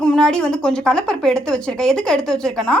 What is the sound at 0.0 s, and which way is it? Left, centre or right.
A woman's voice, centre.